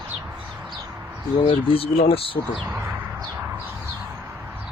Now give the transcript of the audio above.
এবং এর বীজগুলো অনেক ছোট।